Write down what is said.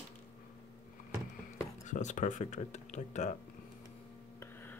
So that's perfect right there, like that.